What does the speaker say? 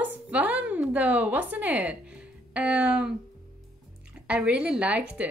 Was fun though, wasn't it? I really liked it.